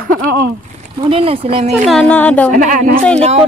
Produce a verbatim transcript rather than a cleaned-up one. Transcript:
Oo. Mo din na sila may Sana na daw. Ana, ana. Sa likod.